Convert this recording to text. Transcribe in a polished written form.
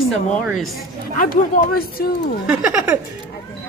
The walrus. I put walrus too.